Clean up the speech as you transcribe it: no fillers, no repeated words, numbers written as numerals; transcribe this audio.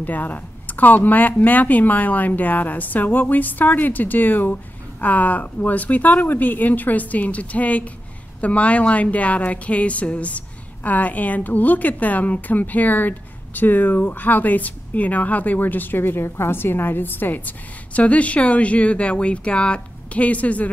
Data. It's called Mapping MyLymeData. So what we started to do was we thought it would be interesting to take the MyLymeData cases and look at them compared to how they, how they were distributed across the United States. So this shows you that we've got cases that